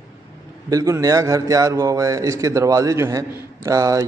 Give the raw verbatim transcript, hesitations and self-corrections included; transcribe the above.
बिल्कुल नया घर तैयार हुआ हुआ है। इसके दरवाज़े जो हैं।